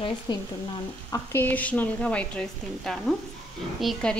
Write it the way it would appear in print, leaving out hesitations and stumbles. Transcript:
Rice తింటున్నాను. అకేషనల్గా white rice తింటాను. ఈ కర్రీ.